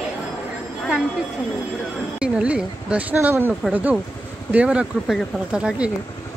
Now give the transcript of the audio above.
ನಲ್ಲಿ ದರ್ಶನವನ್ನು ಪಡೆದು ದೇವರ ಕೃಪೆಗೆ ಪಾತ್ರರಾಗಿ.